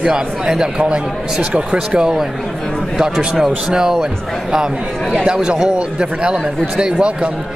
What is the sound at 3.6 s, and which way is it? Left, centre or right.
A man's voice, centre.